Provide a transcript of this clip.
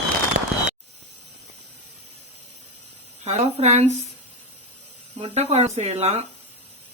Hello friends, முட்டை குழம்பு செய்யலாம்.